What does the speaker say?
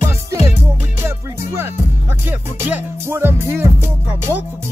I stand for with every breath. I can't forget what I'm here for, I won't forget.